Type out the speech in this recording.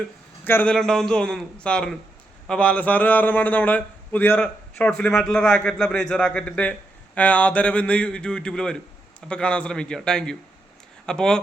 കരുതലുണ്ടാവും തോന്നുന്നു സാറിനും. അപ്പോൾ ബാല സാറ് കാരണമാണ് നമ്മുടെ പുതിയ ഷോർട്ട് ഫിലിമായിട്ടുള്ള റാക്കറ്റിൽ അഭിനയിച്ചത്. റാക്കറ്റിന്റെ ആദരവ് ഇന്ന് യൂട്യൂബിൽ വരും. അപ്പോൾ കാണാൻ ശ്രമിക്കുക. Thank you. അപ്പോൾ.